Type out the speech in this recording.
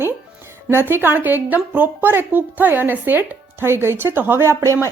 નથી, કારણ કે એકદમ પ્રોપર એ કૂક થઈ અને સેટ થઈ ગઈ છે. તો હવે આપણે એમાં